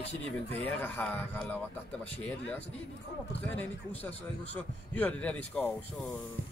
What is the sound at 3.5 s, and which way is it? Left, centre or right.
A man's voice, centre.